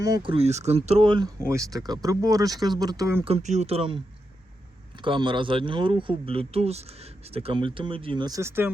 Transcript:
Круїз-контроль, ось така приборочка з бортовим комп'ютером, камера заднього руху, Bluetooth, ось така мультимедійна система.